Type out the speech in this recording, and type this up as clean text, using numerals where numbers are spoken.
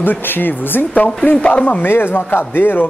Produtivos. Então, limpar uma mesa, uma cadeira,